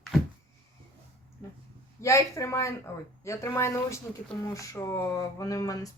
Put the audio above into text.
Я їх тримаю. Ой, я тримаю наушники, тому що вони в мене.